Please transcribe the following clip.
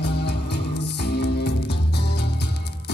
(no speech)